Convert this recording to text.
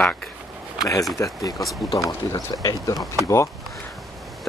Nehezítették az utamat, illetve egy darab hiba.